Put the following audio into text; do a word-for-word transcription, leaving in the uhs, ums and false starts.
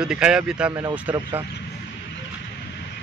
दिखाया भी था मैंने उस तरफ का।